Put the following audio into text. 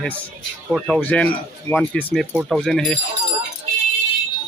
4000, one piece में 4000 है।